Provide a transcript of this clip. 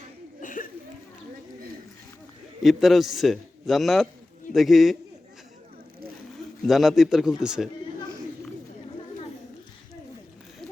ইফতার হচ্ছে। জান্নাত দেখি, জান্নাত ইফতার খুলতেছে।